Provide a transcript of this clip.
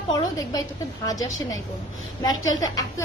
পরও দেখবা এটাতে ভাঁজ আসে নাই কোনো। ম্যাটেরিয়ালটা এত।